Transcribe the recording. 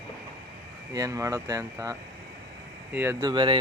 ಏನು ಮಾಡುತ್ತೆ ಅಂತ. ಈ ಎದ್ದು ಬೇರೆ.